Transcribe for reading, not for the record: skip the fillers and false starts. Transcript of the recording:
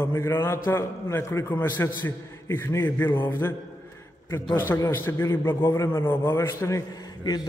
Migranata, nekoliko meseci ih nije bilo ovde. Pretpostavljam da ste bili blagovremeno obavešteni i